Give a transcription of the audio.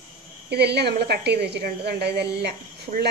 ഇതെല്ലാം നമ്മൾ കട്ട് ചെയ്ത് വെച്ചിട്ടുണ്ട്. കണ്ടോ, ഇതെല്ലാം.